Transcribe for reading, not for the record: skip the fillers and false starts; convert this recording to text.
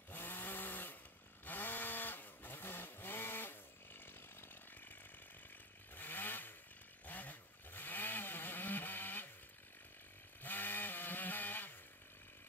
(no speech)